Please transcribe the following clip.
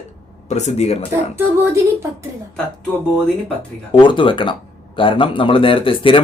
പ്രസിദ്ധീകരണത്തിലാണ്? തത്വബോധിനി പത്രിക. തത്വബോധിനി പത്രിക. ഓർത്തു വെക്കണം, കാരണം നമ്മൾ നേരത്തെ സ്ഥിരം.